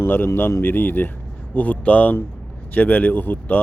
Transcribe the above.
Biriydi. Uhud'dan, Cebeli Uhud'dan.